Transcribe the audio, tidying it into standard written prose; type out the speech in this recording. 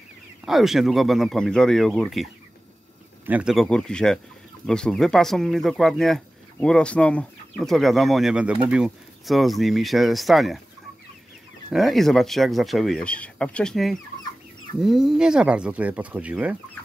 A już niedługo będą pomidory i ogórki. Jak tylko kurki się po prostu wypasą mi dokładnie, urosną, no to wiadomo, nie będę mówił, co z nimi się stanie. I zobaczcie, jak zaczęły jeść. A wcześniej nie za bardzo tutaj podchodziły.